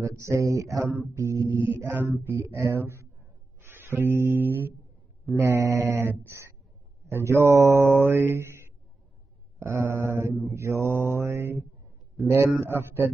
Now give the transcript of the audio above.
Let's say MPF free net. Enjoy, enjoy. Then after.